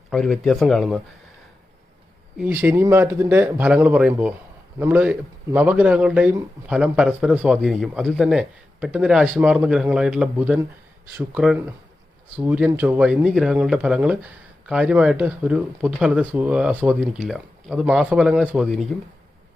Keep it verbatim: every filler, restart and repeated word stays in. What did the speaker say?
ആ ഒരു വ്യത്യാസം കാണുന്നത്. ഈ ശനി മാറ്റത്തിന്റെ ഫലങ്ങൾ പറയുമ്പോൾ നമ്മൾ നവഗ്രഹങ്ങളുടെയും ഫലം പരസ്പരം സ്വാധീനിക്കും. അതിൽ തന്നെ പെട്ടെന്ന് രാശി മാറുന്ന ഗ്രഹങ്ങളായിട്ടുള്ള ബുധൻ, ശുക്രൻ, സൂര്യൻ, ചൊവ്വ എന്നീ ഗ്രഹങ്ങളുടെ ഫലങ്ങൾ കാര്യമായിട്ട് ഒരു പൊതുഫലത്തെ സ്വാധീനിക്കില്ല. അത് മാസഫലങ്ങളെ സ്വാധീനിക്കും.